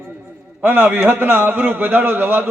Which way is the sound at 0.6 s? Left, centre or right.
Right.